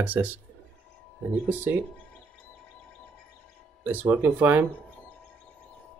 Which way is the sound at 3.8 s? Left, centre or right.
Right.